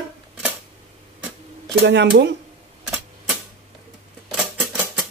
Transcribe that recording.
Sudah nyambung.